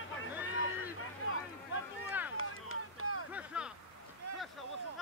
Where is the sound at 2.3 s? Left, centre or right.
Left.